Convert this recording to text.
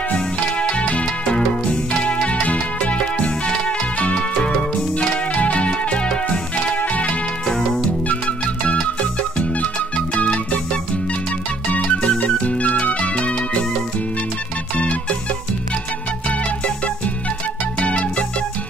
(no speech)